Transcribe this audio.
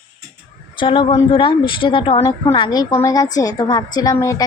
চলো বন্ধুরা, বৃষ্টিটা তো অনেকক্ষণ আগেই কমে গেছে, তো ভাবছিলাম মেয়েটা।